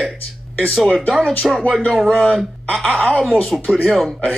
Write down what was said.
And so if Donald Trump wasn't going to run, I almost would put him ahead.